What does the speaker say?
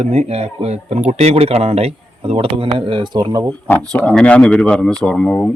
പെൺകുട്ടിയും കൂടി കാണാനുണ്ടായി. അതുപോലെ തന്നെ സ്വർണവും അങ്ങനെയാണ് ഇവർ പറഞ്ഞത്. സ്വർണവും.